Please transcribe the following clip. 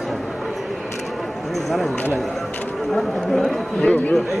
Balaji.